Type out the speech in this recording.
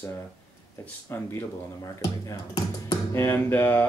It's unbeatable on the market right now. And